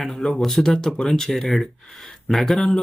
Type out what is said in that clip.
వసుదత్తపురం చేరాడు. నగరంలో.